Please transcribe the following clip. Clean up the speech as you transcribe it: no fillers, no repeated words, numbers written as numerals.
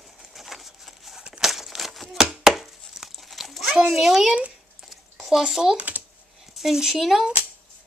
Charmeleon, Plusle, Minccino,